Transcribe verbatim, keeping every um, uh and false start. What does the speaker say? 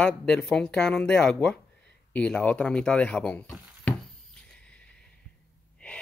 Del foam cannon de agua y la otra mitad de jabón.